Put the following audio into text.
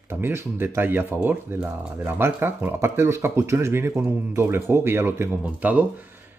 También es un detalle a favor de la marca. Bueno, aparte de los capuchones, viene con un doble juego que ya lo tengo montado.